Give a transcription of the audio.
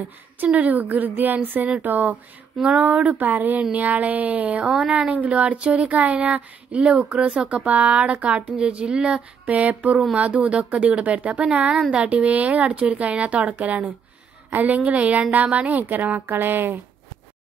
ഇച്ചിന്റെ ഒരു വികൃതി അനുസരിച്ച് കേട്ടോ. നിങ്ങളോട് പറയണ്യാളെ, ഓനാണെങ്കിലോ അടിച്ചോരി കഴിഞ്ഞാൽ ഇല്ല ഉക്രസൊക്കെ പാടെ കാട്ടും ചോദിച്ചു, ഇല്ല പേപ്പറും അതും ഇതൊക്കെ ഇതിവിടെ പരത്തുക. അപ്പം ഞാനെന്താട്ടി വേഗം അടിച്ചോരി കഴിഞ്ഞാൽ തുടക്കലാണ്, അല്ലെങ്കിൽ രണ്ടാം പണി ഏക്കര മക്കളെ.